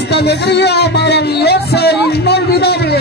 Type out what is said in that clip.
Esta alegría maravillosa e inolvidable.